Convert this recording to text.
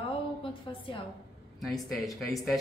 Quanto facial. Na estética. A estética.